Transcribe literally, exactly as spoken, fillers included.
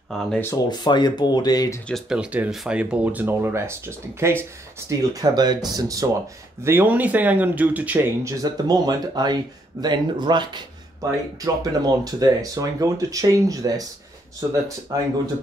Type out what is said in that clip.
And it's all fireboarded, just built in fireboards and all the rest, just in case, steel cupboards and so on. The only thing I'm gonna do to change is at the moment I then rack by dropping them onto there. So I'm going to change this so that I'm going to